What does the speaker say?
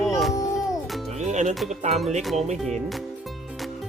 เอออันนั้นตุ๊กตามันเล็กมองไม่เห็น